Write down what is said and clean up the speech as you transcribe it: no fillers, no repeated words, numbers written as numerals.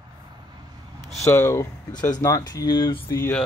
So it says not to use the